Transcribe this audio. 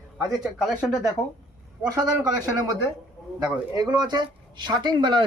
আজকে কালেকশনটা দেখো, অসাধারণ কালেকশনের মধ্যে দেখো, এগুলো আছে শার্টিং ব্যানার।